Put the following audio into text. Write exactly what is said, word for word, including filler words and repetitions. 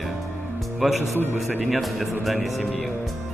Ваши судьбы соединятся для создания семьи.